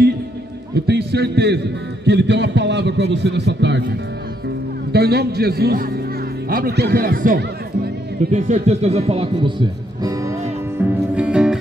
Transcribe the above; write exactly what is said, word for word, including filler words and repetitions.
Eu tenho certeza que Ele tem uma palavra para você nessa tarde. Então, em nome de Jesus, abra o teu coração. Eu tenho certeza que Deus vai falar com você.